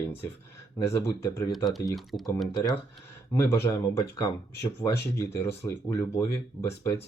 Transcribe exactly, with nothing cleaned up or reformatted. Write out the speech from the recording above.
Не забудьте привітати їх у коментарях. Ми бажаємо батькам, щоб ваші діти росли у любові, безпеці.